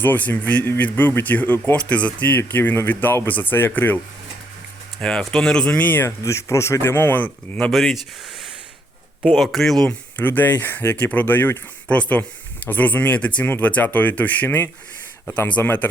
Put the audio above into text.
Зовсім відбив би ті кошти за ті, які він віддав би за цей акрил. Хто не розуміє, про що йде мова, наберіть по акрилу людей, які продають, просто зрозумієте ціну 20-ї товщини, там за метр.